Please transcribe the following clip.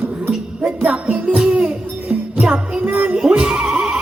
แล้วจับไอ้นี่ จับไอ้นั่น อุ้ย